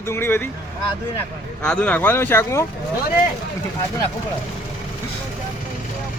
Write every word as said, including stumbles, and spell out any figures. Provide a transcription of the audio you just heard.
ડુંગળી બધી. આદુ નાખવાનું. આદુ નાખવાનું શાકમાં. આદુ નાખવું પડે.